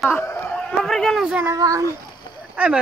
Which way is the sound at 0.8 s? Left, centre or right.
Centre.